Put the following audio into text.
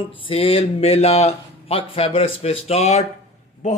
Cell मेला हक fabrics पे start.